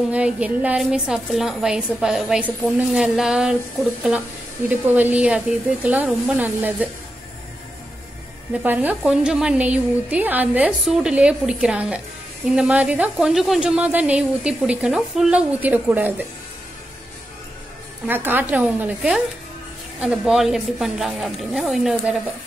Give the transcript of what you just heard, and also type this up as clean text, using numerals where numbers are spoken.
எல்லாருமே சாப்பிட்லாம். வயசு பொண்ணுங்க எல்லாரும் கொடுக்கலாம். இடுப்பு வலி அது இதுக்கெல்லாம் ரொம்ப நல்லது. இந்த பாருங்க, கொஞ்சமாக நெய் ஊற்றி அந்த சூடுலேயே பிடிக்கிறாங்க. இந்த மாதிரி தான் கொஞ்சம் கொஞ்சமாக தான் நெய் ஊற்றி பிடிக்கணும், ஃபுல்லாக ஊற்றிடக்கூடாது. நான் காட்டுறேன் உங்களுக்கு அந்த பால் எப்படி பண்ணுறாங்க அப்படின்னு இன்னொரு தடவை.